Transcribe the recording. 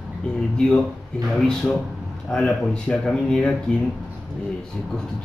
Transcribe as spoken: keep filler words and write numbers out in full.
Eh, dio el aviso a la policía caminera, quien eh, se constituyó.